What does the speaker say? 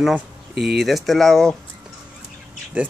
Bueno, y de este lado, de